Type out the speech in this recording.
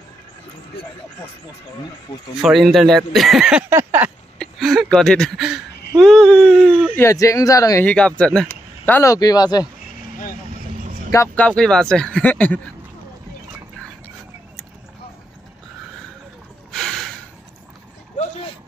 For internet. Got it. Woo. Ya, jeng za dang hi kap chat na. Ta lo kui ba se. Kap, kap kui ba se.